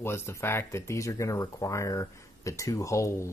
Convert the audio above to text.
Was the fact that these are going to require the two holes.